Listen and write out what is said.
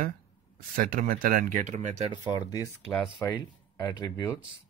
Setter method and getter method for this class file attributes.